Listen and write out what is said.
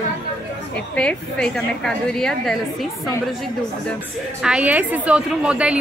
É perfeita a mercadoria dela, sem sombra de dúvida. Aí esses outros modelinhos.